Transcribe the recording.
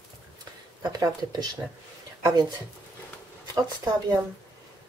Naprawdę pyszne. A więc odstawiam.